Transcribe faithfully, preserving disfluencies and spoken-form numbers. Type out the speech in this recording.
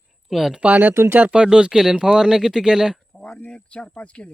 बरं, पाण्यातून चार पाच डोस केले आणि फवारण्या किती केल्या? फवारणी एक चार पाच केले.